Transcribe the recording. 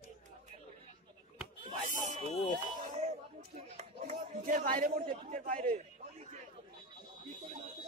ও পিচের বাইরে পড়ছে, পিচের বাইরে।